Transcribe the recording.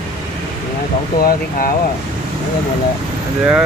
ยังไงสองตัวสีขาวอ่ะไม่ได้หมดเลย เดี๋ยว